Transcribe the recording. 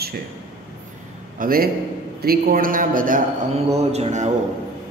છે. હવે ત્રિકોણના બધા અંગો જણાવો.